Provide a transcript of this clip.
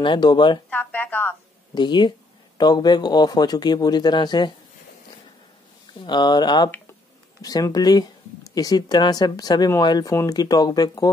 है दो बार। देखिए टॉकबैक ऑफ हो चुकी है पूरी तरह से। और आप सिंपली इसी तरह से सभी मोबाइल फ़ोन की टॉकबैक को।